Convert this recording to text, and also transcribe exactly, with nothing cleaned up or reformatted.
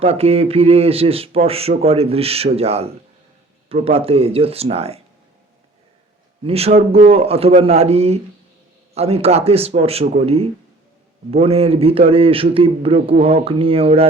পাকে ফিরে এসে স্পর্শ করে দৃশ্যজাল প্রপাতে জ্যোৎস্নায়। নিসর্গ অথবা নারী, আমি কাকে স্পর্শ করি? বনের ভিতরে সুতীব্র কুহক নিয়ে ওরা।